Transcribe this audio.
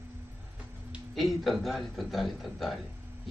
І так далі, так далі, так далі.